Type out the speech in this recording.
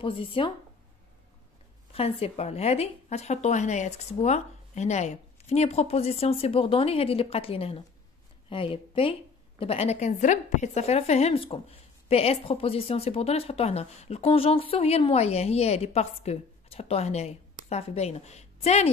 Proposition principale هذه غتحطوها هنايا، تكتبوها هنايا. فين هي proposition subordonnée؟ هذه اللي بقات لينا هنا، ها هي P. دابا أنا كنزرب حيت صافي راه فهمتكم. PS proposition subordonnée تحطوها هنا. ال conjonction هي ال moyen، هي هذه parce que، تحطوها هنايا، صافي باينة. الثاني.